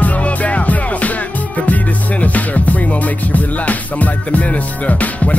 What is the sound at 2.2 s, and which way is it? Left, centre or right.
Music, left.